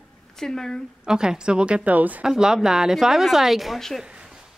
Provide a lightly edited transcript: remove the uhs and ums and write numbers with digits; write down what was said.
It's in my room. Okay, so we'll get those. I love that. If I was like, Wash it.